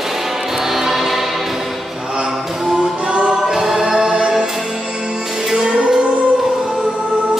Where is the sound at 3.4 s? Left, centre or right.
Centre.